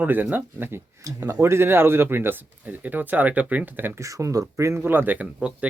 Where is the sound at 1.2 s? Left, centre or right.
Right.